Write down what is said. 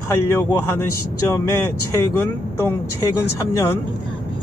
하려고 하는 시점에 최근 3년.